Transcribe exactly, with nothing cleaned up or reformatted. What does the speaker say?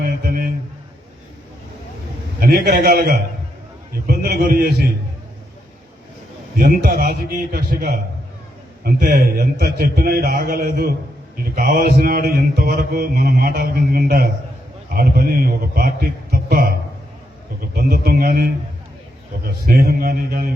అయితేనే అనేక రకాలుగా ఇబ్బందులు గురి చేసి, ఎంత రాజకీయ కక్షగా అంటే ఎంత చెప్పినా ఇది ఆగలేదు. ఇది కావాల్సిన వాడు ఎంతవరకు మన మాట ఆలకించకుండా ఆడి పని ఒక పార్టీ తప్ప ఒక బంధుత్వం కానీ ఒక స్నేహం కానీ కానీ.